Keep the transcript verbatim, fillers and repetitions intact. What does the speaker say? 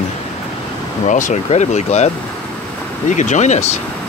And we're also incredibly glad that you could join us.